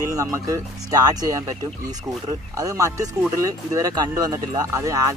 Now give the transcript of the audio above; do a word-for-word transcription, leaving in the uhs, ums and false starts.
നമുക്ക് സ്റ്റാർട്ട് ചെയ്യാൻ പറ്റും ഈ സ്കൂട്ടർ. അത് മറ്റ് സ്കൂട്ടറിൽ ഇതുവരെ കണ്ടുവന്നിട്ടില്ല. അത്.